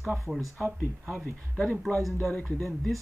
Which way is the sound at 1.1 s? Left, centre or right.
Centre.